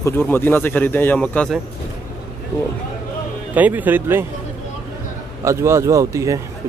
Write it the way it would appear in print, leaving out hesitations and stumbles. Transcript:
खजूर मदीना से ख़रीदें या मक्का से, तो कहीं भी ख़रीद लें, अजवा अजवा होती है।